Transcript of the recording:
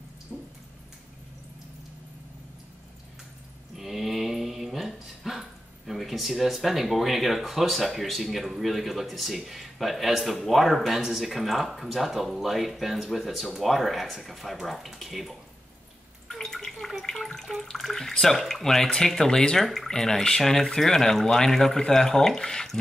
Aim it. And we can see that it's bending, but we're going to get a close-up here so you can get a really good look to see. But as the water bends as it comes out, the light bends with it, so water acts like a fiber optic cable. So when I take the laser and I shine it through and I line it up with that hole,